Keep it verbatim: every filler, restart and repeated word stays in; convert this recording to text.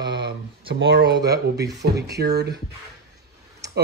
Um, tomorrow that will be fully cured.